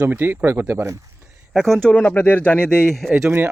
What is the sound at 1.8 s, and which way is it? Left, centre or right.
Speech, centre.